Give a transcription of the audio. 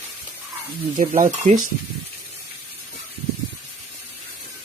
যে blouse piece.